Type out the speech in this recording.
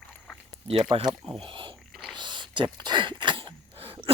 เหยียบไปครับโอ้ เจ็บ